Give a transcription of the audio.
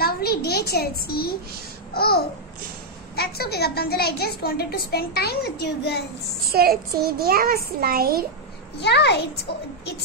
Lovely day, Chelsea. Oh, that's okay, Rapunzel. I just wanted to spend time with you girls. Chelsea, do you have a slide? Yeah, it's